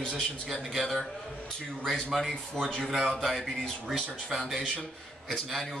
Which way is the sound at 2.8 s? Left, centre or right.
Centre.